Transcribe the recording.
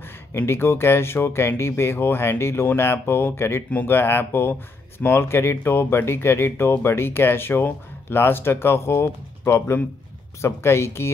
Indigo cash हो, candy बे हो, handy loan app हो, क्रेडिट मुगा ऐप हो, स्मॉल क्रेडिट हो, बड़ी क्रेडिट हो, बड़ी कैश हो, लास्ट टका हो, प्रॉब्लम सबका एक ही।